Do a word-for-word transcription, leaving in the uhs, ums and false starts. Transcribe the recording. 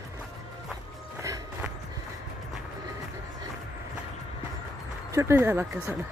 چھوٹا جیہا علاقہ ساڈا۔